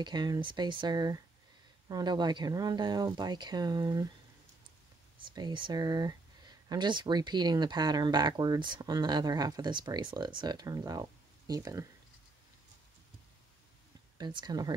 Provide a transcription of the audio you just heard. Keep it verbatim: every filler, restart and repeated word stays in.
Bicone, spacer, rondelle, bicone, rondelle, bicone, spacer. I'm just repeating the pattern backwards on the other half of this bracelet so it turns out even. But it's kind of hard.